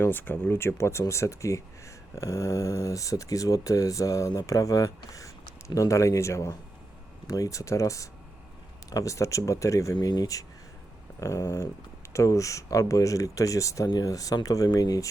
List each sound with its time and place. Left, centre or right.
0.1 s speech: left
11.2 s speech: left